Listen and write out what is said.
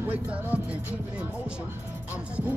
Wake that up and keep it in motion. I'm smooth.